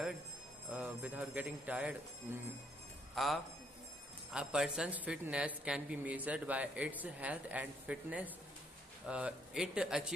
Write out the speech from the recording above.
Without getting tired. A person's fitness can be measured by its health and fitness it achieves.